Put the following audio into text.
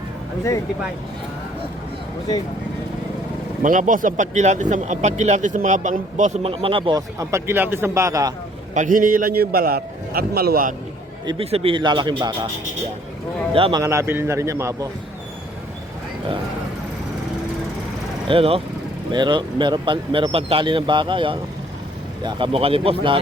55. Mga boss, ang pagkilatis ng mga boss, ang pagkilatis ng baka, pag hinila niyo yung balat at maluwag, ibig sabihin lalaking baka. Yan. Yan, mga nabili na rin yan, mga boss. Yan. Ayan oh. Meron pang tali ng baka, yan. Yan, kamukha ni boss na.